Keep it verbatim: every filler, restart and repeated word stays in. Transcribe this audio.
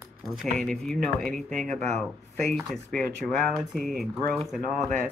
Okay, and if you know anything about faith and spirituality and growth and all that.